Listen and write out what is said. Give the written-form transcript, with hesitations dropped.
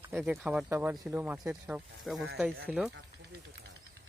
এই যে খাবার টাবার ছিল, মাছের সব ব্যবস্থাই ছিল।